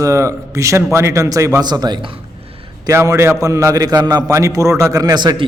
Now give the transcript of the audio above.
भीषण पाणी टंचाई भासत आहे. त्यामुळे आपण नागरिकांना पाणी पुरवठा करण्यासाठी.